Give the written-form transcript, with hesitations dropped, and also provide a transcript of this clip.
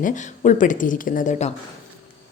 ഉൾപ്പെടുത്തിയിരിക്കുന്നത് കേട്ടോ.